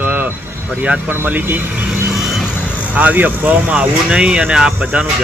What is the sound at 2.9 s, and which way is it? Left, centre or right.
Speech, right.